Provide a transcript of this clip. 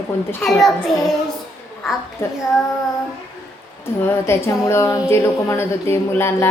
कोणतेच ठेवत नसते. तर त्याच्यामुळं जे लोक म्हणत होते मुलांना.